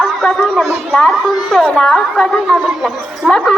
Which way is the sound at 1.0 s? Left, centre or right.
Centre.